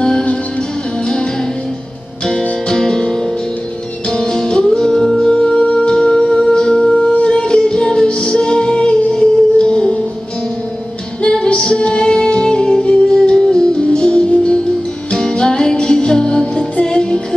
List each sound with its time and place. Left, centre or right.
2.7 s music: centre
5.3 s music: left
11.2 s music: left